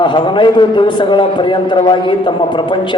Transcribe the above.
15 ದಿವಸಗಳ ಪರ್ಯಂತರವಾಗಿ ತಮ್ಮ ಪ್ರಪಂಚ.